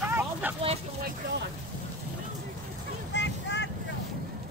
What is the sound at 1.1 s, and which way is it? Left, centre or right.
Speech, right.